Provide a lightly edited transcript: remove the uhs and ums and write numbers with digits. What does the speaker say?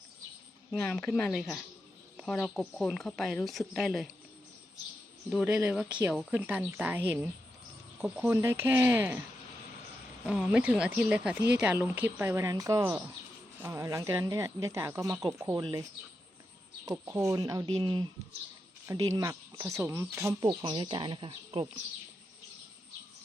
งามขึ้นมาเลยค่ะ พอเรากบโคนเข้าไปรู้สึกได้เลย ดูได้เลยว่าเขียวขึ้นตันตาเห็น กบโคนได้แค่ ไม่ถึงอาทิตย์เลยค่ะ ที่ยายจ๋าลงคลิปไปวันนั้นก็ หลังจากนั้นยายจ๋าก็มากบโคนเลย กบโคนเอาดินหมักผสมพร้อมปลูกของยายจ๋านะคะ กลบ